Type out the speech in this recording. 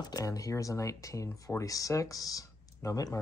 And here's a 1946, no mint mark.